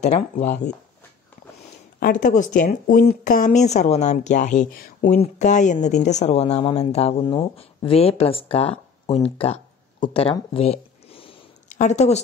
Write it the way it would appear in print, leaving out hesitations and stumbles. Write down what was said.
ഉത്തരം വാഹ്. അടുത്ത ക്വസ്റ്റ്യൻ, ഉൻകാമേ സർവനാം ക്യാ ഹേ? ഉൻക എന്നതിന്റെ സർവനാമം എന്താകുന്നു? വേ പ്ലസ് ക ഉൻക. ഉത്തരം വേ. അടുത്ത ക്വസ്റ്റ്യൻ.